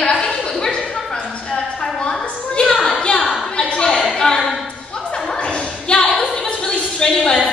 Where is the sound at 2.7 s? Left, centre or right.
Centre.